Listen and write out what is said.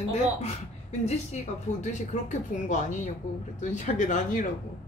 근데 어머. 은지 씨가 보듯이 그렇게 본 거 아니냐고 그랬더니 자기는 아니라고.